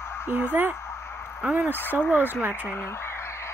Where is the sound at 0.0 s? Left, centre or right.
Left.